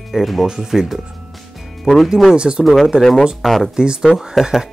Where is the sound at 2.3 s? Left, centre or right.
Right.